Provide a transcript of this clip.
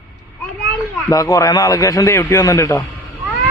ഇതാ കൊറേ നാൾക്ക് ശേഷം ദേവട്ടി വന്നിട്ടുണ്ട് കേട്ടോ.